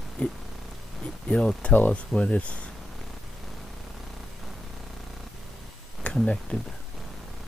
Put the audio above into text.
It'll tell us when it's connected.